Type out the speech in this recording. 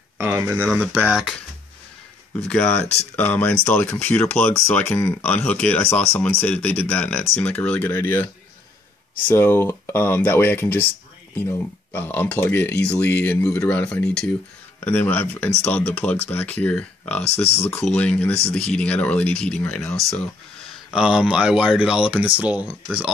And then on the back, we've got, I installed a computer plug so I can unhook it. I saw someone say that they did that, and that seemed like a really good idea. So that way I can just, you know, unplug it easily and move it around if I need to. And then I've installed the plugs back here. So this is the cooling and this is the heating. I don't really need heating right now. So I wired it all up in this.